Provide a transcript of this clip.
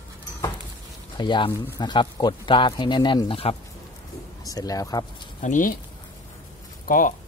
พยายามนะครับกดรากให้แน่นๆนะครับ เสร็จแล้วครับอันนี้ ก็